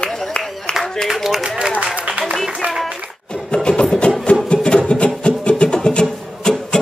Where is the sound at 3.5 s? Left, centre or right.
Left.